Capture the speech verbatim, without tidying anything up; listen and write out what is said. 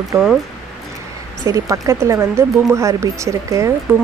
கூட்டம். சரி, பக்கத்தில் வந்து பூம்புகார் பீச் இருக்குது. பூம்பு.